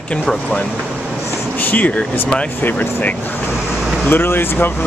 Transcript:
In Brooklyn, here is my favorite thing. Literally, as you come from